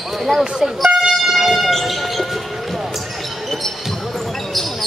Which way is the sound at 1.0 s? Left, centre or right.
Centre.